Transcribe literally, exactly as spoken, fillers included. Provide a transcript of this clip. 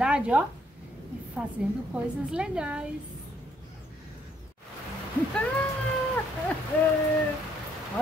Ó, e fazendo coisas legais.